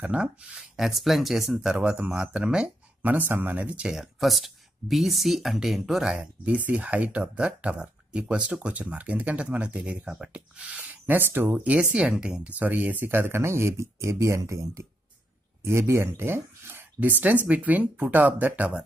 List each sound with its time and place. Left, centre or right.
0.1 s speech: centre
3.1 s speech: right; by 6.2 s centre
6.4 s speech: centre